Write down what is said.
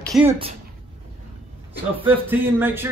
Cute. So 15, make sure